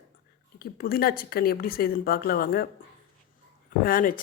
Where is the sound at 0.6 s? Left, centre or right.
Left.